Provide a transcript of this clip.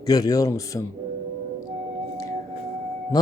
Görüyor musun?